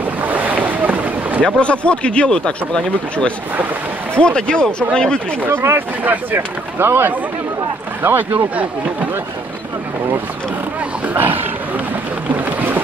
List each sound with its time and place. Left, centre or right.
0.2 s boat: right
1.4 s speech: left
5.7 s speech: right
11.1 s speech: right
12.4 s boat: right